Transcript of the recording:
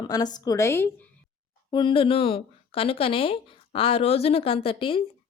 మనస్కుడై ఉండును. కనుకనే ఆ రోజునకంతటి.